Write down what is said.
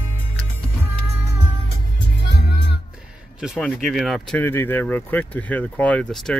Just wanted to give you an opportunity there real quick to hear the quality of the stereo.